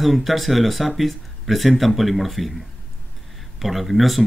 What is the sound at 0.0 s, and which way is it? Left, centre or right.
Speech, centre.